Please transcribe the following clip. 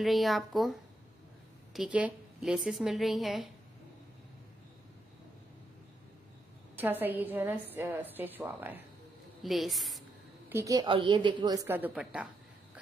रही है आपको, ठीक है, लेसेस मिल रही हैं। अच्छा सा ये जो है ना स्टिच हुआ हुआ है लेस, ठीक है। और ये देख लो इसका दुपट्टा।